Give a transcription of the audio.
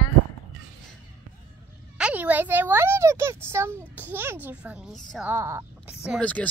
Anyways, I wanted to get some candy from these shops. Let's get